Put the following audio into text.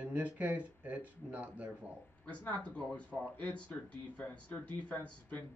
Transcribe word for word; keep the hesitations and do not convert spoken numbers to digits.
In this case, it's not their fault. It's not the goalie's fault. It's their defense. Their defense has been